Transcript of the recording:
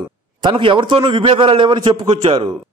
తనకు ఎవరితోనూ విభేదాలు లేవని చెప్పుకొచ్చారు.